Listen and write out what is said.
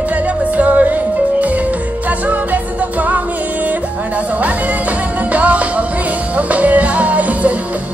Tell you my story. That's how blessings upon me, and that's how I be giving the glory. I'm delighted.